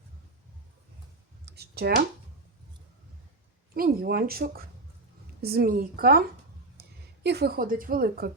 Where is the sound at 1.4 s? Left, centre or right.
Right.